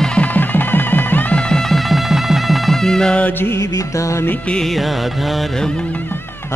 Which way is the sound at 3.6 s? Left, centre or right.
Left.